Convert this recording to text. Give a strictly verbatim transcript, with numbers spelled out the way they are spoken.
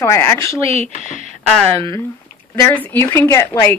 So I actually, um, there's, you can get like